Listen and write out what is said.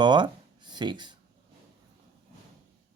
Power 6।